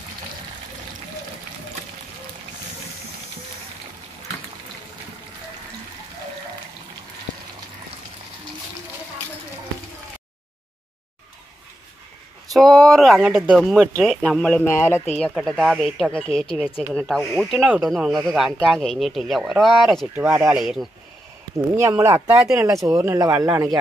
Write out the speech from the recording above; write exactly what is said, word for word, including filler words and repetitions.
ചോറ് അങ്ങോട്ട് ദമ്മിട്ട് നമ്മൾ മേലെ തീയൊക്കെ ഇട്ടിട്ട് ആ വെയിറ്റൊക്കെ കയറ്റി വെച്ചിട്ട് ഊറ്റണ ഇടുന്നു നിങ്ങൾക്ക് കാണിക്കാൻ കഴിഞ്ഞിട്ടില്ല. ഓരോരോ ചുറ്റുപാടുകളായിരുന്നു. ഇനി നമ്മൾ അത്താഴത്തിനുള്ള ചോറിനുള്ള വെള്ളമാണെങ്കിൽ.